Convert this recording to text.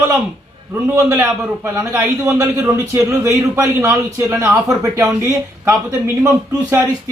కేవలం 250 రూపాయలు, అనగా 500కి రెండు చీరలు, 1000 రూపాయలకి నాలుగు చీరలు అని ఆఫర్ పెట్టామండి. కాకపోతే మినిమం టూ శారీస్.